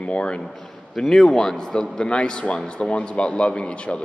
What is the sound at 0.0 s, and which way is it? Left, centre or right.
Speech, left.